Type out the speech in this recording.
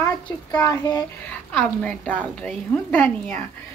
आ चुका है। अब मैं डाल रही हूँ धनिया।